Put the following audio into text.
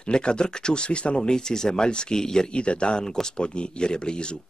Neka drkču svi stanovnici zemaljski, jer ide dan Gospodnji, jer je blizu.